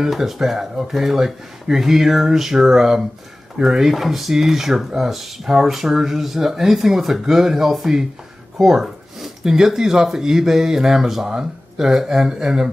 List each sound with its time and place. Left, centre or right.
0.0 s speech: centre